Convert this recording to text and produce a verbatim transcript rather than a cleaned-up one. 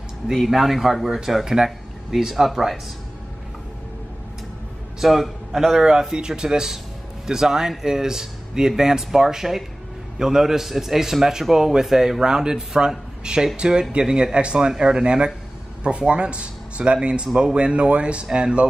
the mounting hardware to connect these uprights. So another uh, feature to this design is the advanced bar shape. You'll notice it's asymmetrical with a rounded front shape to it, giving it excellent aerodynamic performance. So that means low wind noise and low